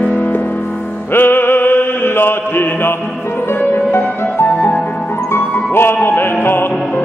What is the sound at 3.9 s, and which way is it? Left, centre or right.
Music, left.